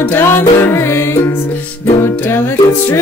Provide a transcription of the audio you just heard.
Diamond rings, no delicate strings.